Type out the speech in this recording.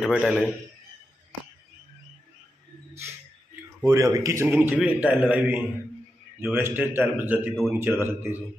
Tile है। और यहाँ पे किचन के नीचे भी टाइल लगाई हुई है, जो वेस्टेज टाइल बच जाती है तो वो नीचे लगा सकते हैं इसे।